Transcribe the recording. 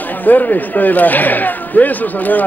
Tervist teile! Jeesus on hea.